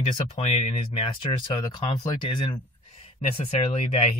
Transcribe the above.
Disappointed in his master, so the conflict isn't necessarily that